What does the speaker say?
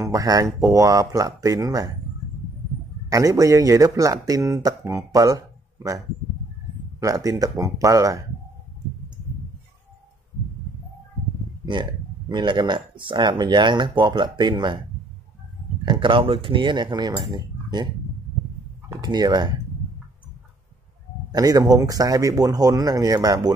បង្ហាញពណ៌ផ្លាទីនបាទ។ អានេះបើយើងនិយាយទៅផ្លាទីនទឹក7បាទ ផ្លាទីនទឹក7បាទ។ នេះមានលក្ខណៈស្អាតមួយយ៉ាងណា ពណ៌ផ្លាទីនបាទ។ ខាងក្រោមដូចគ្នាអ្នកគ្នាបាទ នេះដូចគ្នាបាទ។ អានេះទំហំខ្សែវា4ហ៊ុនណាគ្នាបាទ។